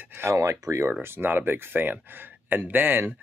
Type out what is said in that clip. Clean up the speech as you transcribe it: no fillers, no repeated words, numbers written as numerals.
I don't like pre-orders. Not a big fan. And then